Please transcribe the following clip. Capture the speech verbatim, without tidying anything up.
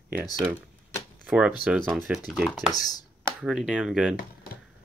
Yeah, so four episodes on fifty gig discs. Pretty damn good.